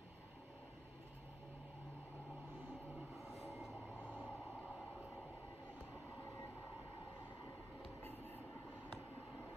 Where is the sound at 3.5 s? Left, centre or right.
Centre.